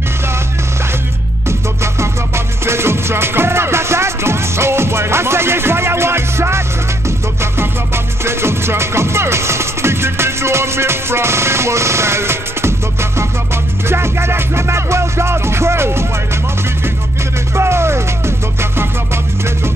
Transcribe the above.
I say you fire one shot. Jack and that's the Mad World Dance Crew. Boom.